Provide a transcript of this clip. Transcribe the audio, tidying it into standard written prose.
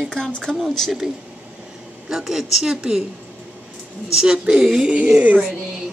He comes. Come on, Chippy. Look at Chippy. Chippy, he is. Pretty.